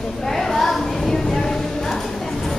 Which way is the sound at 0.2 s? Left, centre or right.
Centre.